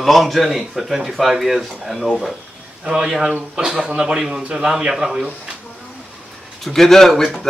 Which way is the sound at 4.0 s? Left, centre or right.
Centre.